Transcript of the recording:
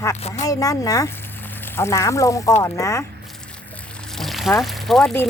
ผักจะให้นั่นนะ เอาน้ำลงก่อนนะ ฮะเพราะว่าดิน